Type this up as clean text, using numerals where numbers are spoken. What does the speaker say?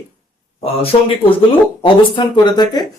সঙ্গী কোষগুলো অবস্থান করে থাকে।